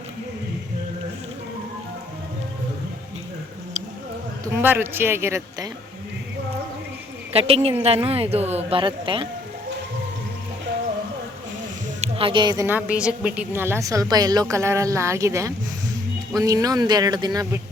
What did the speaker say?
ತುಂಬ ರುಚಿಯಾಗಿರುತ್ತೆ. ಕಟಿಂಗಿಂದನೂ ಇದು ಬರುತ್ತೆ. ಹಾಗೆ ಇದನ್ನು ಬೀಜಕ್ಕೆ ಬಿಟ್ಟಿದ್ನಲ್ಲ, ಸ್ವಲ್ಪ ಯೆಲ್ಲೋ ಕಲರಲ್ಲಿ ಆಗಿದೆ. ಇನ್ನೊಂದೆರಡು ದಿನ ಬಿಟ್ಟು.